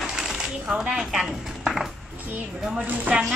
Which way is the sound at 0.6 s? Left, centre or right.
Centre.